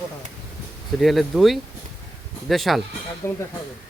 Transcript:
সিরিয়ালের 2, দেশাল। একদম দেখাবে।